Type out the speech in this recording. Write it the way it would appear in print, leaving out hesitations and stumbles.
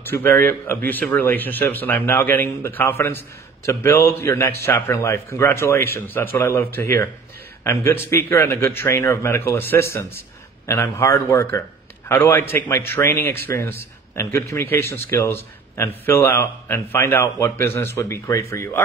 Two very abusive relationships, and I'm now getting the confidence to build your next chapter in life. Congratulations. That's what I love to hear. I'm a good speaker and a good trainer of medical assistants, and I'm a hard worker. How do I take my training experience and good communication skills and fill out and find out what business would be great for you? All